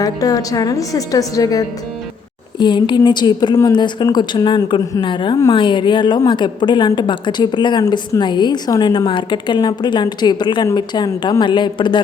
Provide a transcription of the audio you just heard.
Back to our channel Sisters Jagath. ఏంటి ఇన్ని చీపుర్లు ముందేసుకొని కూర్చున్నా అనుకుంటున్నారా? మా ఏరియాలో మాకు ఎప్పుడు ఇలాంటి బక్క చీపుర్లే కనిపిస్తున్నాయి. సో నిన్న మార్కెట్కి వెళ్ళినప్పుడు ఇలాంటి చీపుర్లు కనిపించాయంట. మళ్ళీ ఎప్పుడు.